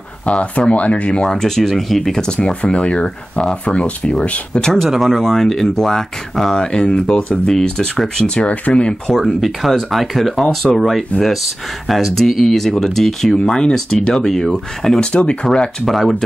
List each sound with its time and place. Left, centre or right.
0.2 s speech: left
1.3 s speech: centre
2.2 s speech: left
4.7 s speech: centre
8.5 s speech: left
9.1 s speech: centre
15.0 s speech: left
15.8 s speech: centre